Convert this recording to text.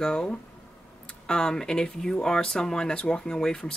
Go. And if you are someone that's walking away from